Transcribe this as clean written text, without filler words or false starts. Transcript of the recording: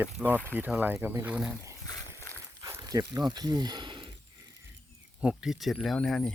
ก็บรอบที่เท่าไหร่ก็ไม่รู้นะ เก็บรอบที่6ที่7แล้วนะนี่